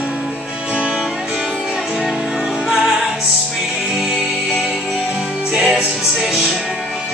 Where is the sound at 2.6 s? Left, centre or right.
Centre.